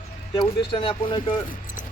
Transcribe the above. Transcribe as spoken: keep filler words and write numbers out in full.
त्या उद्दिष्टाने आपण एक.